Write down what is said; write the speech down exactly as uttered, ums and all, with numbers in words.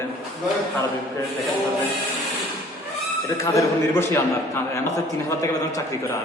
তারা দেখাতে পারবেন। এটা কাজের উপর নির্ভরশীল। আপনার আমার তিন হাজার টাকা বেতন চাকরি করে।